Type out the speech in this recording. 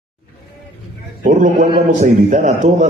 Por lo cual vamos a invitar a todas.